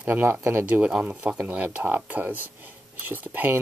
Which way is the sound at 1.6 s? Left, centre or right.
Right.